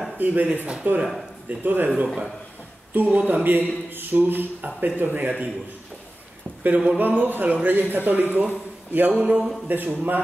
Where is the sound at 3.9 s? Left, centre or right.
Right.